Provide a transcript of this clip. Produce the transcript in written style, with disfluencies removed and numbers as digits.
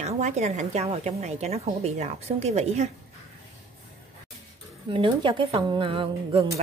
Nhỏ quá cho nên Hạnh cho vào trong này cho nó không có bị lọt xuống cái vỉ ha. Mình nướng cho cái phần gừng.